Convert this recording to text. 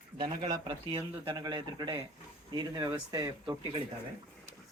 ದನಗಳ ಪ್ರತಿಯೊಂದು ದನಗಳ ಎದುರುಗಡೆ ನೀರಿನ ವ್ಯವಸ್ಥೆ ತೊಟ್ಟಿಗಳಿದ್ದಾವೆ.